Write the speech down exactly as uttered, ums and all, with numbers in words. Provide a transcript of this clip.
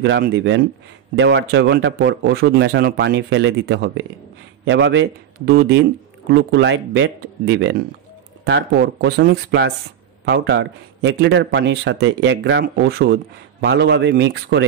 গ্রাম দিবেন। দেওয়ার ছয় ঘন্টা পর ওষুধ মেশানো পানি ফেলে দিতে হবে। এভাবে দুদিন গ্লুকোলাইট বেট দিবেন। তারপর কসমিক্স প্লাস পাউডার এক লিটার পানির সাথে এক গ্রাম ওষুধ ভালোভাবে মিক্স করে।